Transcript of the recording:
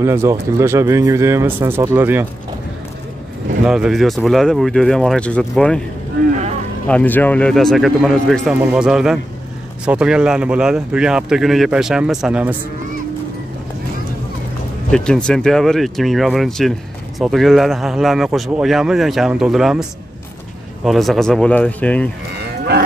Bilan Zohid Yo'ldoshev. Bugungi videomiz sotiladigan ularda videosi bo'ladi. Bu videoda ham oxirigacha kuzatib boring. Andijon viloyati Asaka tumani O'zbekiston mol bozoridan sotilganlarni bo'ladi. Bugun hafta kuniga payshanba, sanamiz 2 sentyabr 2021 yil. Sotilganlarni haqlarini qo'shib olganmiz, ya'ni kamini to'ldiramiz. Xohlasa qiziq bo'ladi. Keyin.